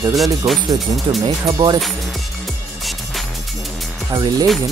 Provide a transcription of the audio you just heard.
Regularly goes to a gym to make her body fit. Her religion